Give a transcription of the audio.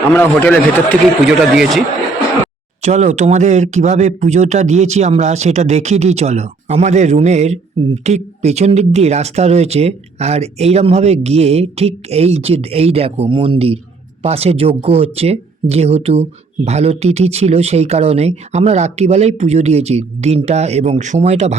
আমরা হোটেলের ভেতর থেকেই পুজোটা দিয়েছি। চলো তোমাদের কিভাবে পুজোটা দিয়েছি আমরা সেটা দেখিয়ে দিই চলো। আমাদের রুমের ঠিক পেছন দিক দিয়ে রাস্তা রয়েছে, আর এইরমভাবে গিয়ে ঠিক এই যে এই দেখো মন্দির, পাশে যজ্ঞ হচ্ছে। যেহেতু ভালো তিথি ছিল সেই কারণে আমরা রাত্রিবেলায় পুজো দিয়েছি, দিনটা এবং সময়টা।